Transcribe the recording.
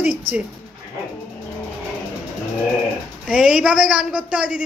দিচ্ছে। এইভাবে গান করতে হয় দিদি।